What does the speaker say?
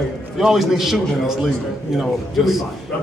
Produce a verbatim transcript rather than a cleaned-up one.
You always need shooting in this league, you know, just.